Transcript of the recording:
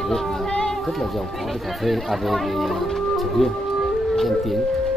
Huyện rất là giàu có về cà phê, về sầu riêng, danh tiếng.